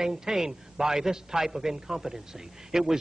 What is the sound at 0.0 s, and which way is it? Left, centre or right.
A man's voice, centre.